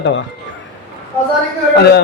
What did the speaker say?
അത്.